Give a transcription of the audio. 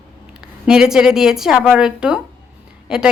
নেড়ে চেড়ে দিয়েছি। আবারও একটু এটা।